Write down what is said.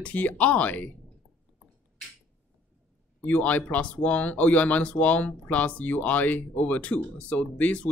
Ti ui plus 1 or ui minus 1 plus ui over 2. So this